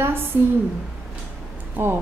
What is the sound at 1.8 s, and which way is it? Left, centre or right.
Speech, right.